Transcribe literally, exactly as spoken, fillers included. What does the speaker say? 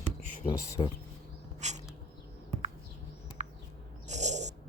Şurası.